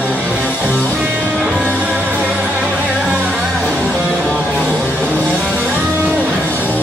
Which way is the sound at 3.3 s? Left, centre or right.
Left.